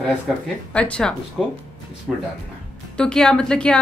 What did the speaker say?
Press करके अच्छा उसको इसमें डालना है। तो क्या मतलब क्या?